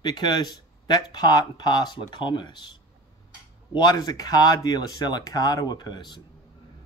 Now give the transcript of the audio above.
Because that's part and parcel of commerce. Why does a car dealer sell a car to a person?